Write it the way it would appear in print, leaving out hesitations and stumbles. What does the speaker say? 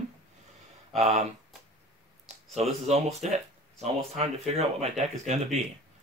So this is almost it. It's almost time to figure out what my deck is going to be.